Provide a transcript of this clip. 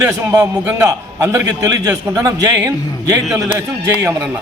తెలుగుదేశం ముఖంగా అందరికీ తెలియజేసుకుంటున్నాం. జై హింద్, జై తెలుగుదేశం, జై అమరన్న.